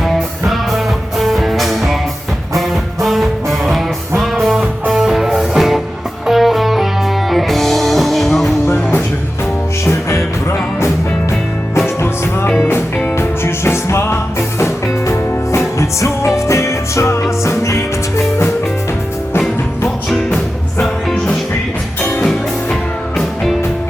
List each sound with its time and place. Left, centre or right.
0.0 s music: centre
8.6 s music: left
13.1 s music: left
22.2 s music: centre